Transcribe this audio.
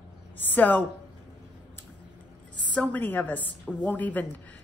So many of us won't even